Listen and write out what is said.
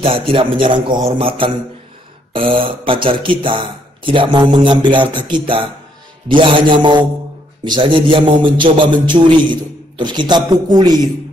Kita tidak menyerang kehormatan pacar kita, tidak mau mengambil harta kita, dia hanya mau, misalnya dia mau mencoba mencuri gitu, terus kita pukuli gitu.